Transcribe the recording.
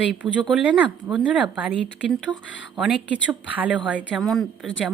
এই পুজো করলে না বন্ধুরা বাড়ির কিন্তু অনেক কিছু ভালো হয়, যেমন।